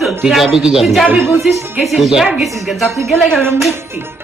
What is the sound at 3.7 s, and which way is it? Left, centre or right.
Music, right.